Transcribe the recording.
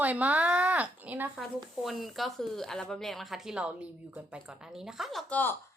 วยมากนี่นะคะ ทุกคนก็คืออัลบั้มแรกนะคะ ที่เรารีวิวกันไปก่อนหน้านี้นะคะ แล้วก็